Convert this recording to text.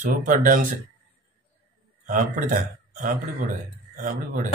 Super dance. அப்படித்தான், அப்படி போடு, அப்படி போடு.